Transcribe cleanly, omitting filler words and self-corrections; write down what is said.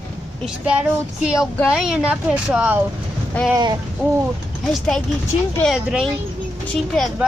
Espero que eu ganhe, né, pessoal? O hashtag Team Pedro, hein? Team Pedro.